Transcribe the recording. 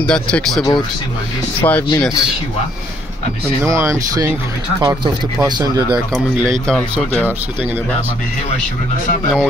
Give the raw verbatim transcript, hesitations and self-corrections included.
That takes about five minutes. And now I'm seeing part of the passenger that are coming late also. They are sitting in the bus. Now.